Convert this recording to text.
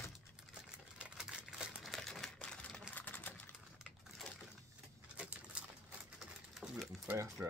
Getting faster.